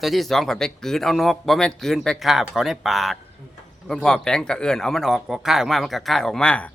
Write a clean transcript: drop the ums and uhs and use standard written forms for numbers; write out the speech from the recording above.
ตัวที่สองผัดไปกลืนเอานกบ่แม่นกลืนไปคาบเขาในปาก คุณพ่อแปงก็เอื้อนเอามันออกก็คายออกมามันก็คายออกมา